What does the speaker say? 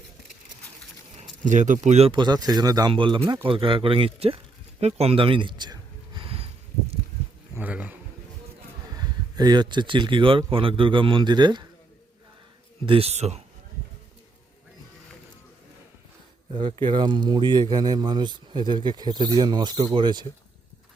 যেহেতু পুজোর প্রসাদ সেই জন্য দাম বললাম না, কত টাকা করে নিচ্ছে, কম দামই নিচ্ছে। আর এই হচ্ছে চিল্কিগড় কনক দুর্গা মন্দিরের দৃশ্য। কেরাম মুড়ি এখানে মানুষ এদেরকে খেতে দিয়ে নষ্ট করেছে।